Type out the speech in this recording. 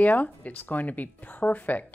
It's going to be perfect.